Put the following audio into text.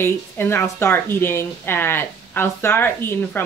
And I'll start eating from